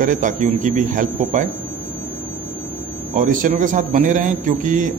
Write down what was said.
करें ताकि उनकी भी हेल्प हो पाए। और इस चैनल के साथ बने रहें क्योंकि